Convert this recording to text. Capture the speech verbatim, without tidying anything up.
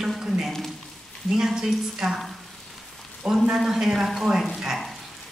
ろくねんにがついつか、女の平和講演会。